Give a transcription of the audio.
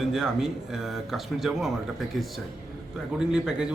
যে আমি কাশ্মীর যাব, আমার একটা প্যাকেজ চাই। তো অ্যাকর্ডিংলি প্যাকেজ।